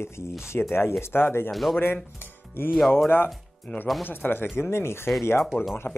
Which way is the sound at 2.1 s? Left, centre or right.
Left.